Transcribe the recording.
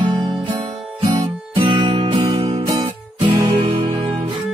(no speech)